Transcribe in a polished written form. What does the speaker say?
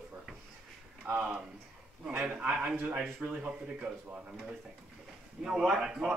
And I just really hope that it goes well, and I'm really thankful for that. You know what?